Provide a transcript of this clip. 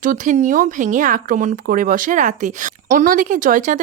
যুদ্ধের নিয়ম ভেঙে আক্রমণ করে বসে রাতে। অন্যদিকে জয়চাঁদের।